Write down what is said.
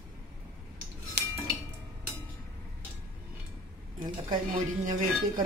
നല്ല മൊരിഞ്ഞ വേപ്പി.